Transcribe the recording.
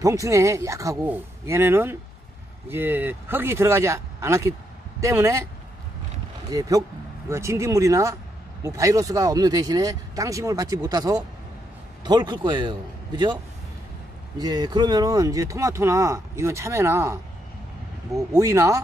병충해에 약하고, 얘네는 이제 흙이 들어가지 않았기 때문에 이제 진딧물이나 뭐 바이러스가 없는 대신에 땅심을 받지 못해서 덜 클 거예요. 그죠? 이제 그러면은 이제 토마토나 이런 참외나 뭐 오이나.